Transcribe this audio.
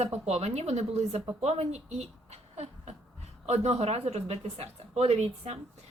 Запаковані, вони були запаковані і одного разу розбите серце. Подивіться.